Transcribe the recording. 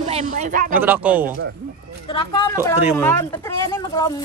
មកទៅដល់គោ ទៅដល់គោ1គីឡូ10000 បត្រានេះ1គីឡូ។